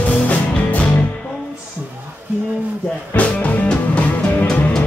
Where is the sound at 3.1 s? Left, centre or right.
Left.